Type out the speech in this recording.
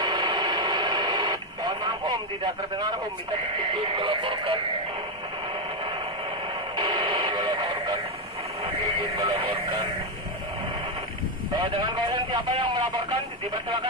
Mohon maaf Om, tidak terdengar Om, bisa izin melaporkan. Izin melaporkan. Dengan kalian siapa yang melaporkan? Dipersilakan.